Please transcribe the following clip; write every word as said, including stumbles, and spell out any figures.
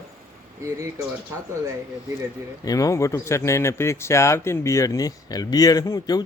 એ recover થતો જાય છે ધીરે ધીરે. એમાં હું બટુક શેઠને એને પરીક્ષા આવતી ને બીએડની, એટલે બીએડ શું કેવું?